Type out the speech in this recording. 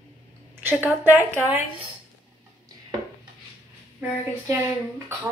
Check out that, guys. American Standard.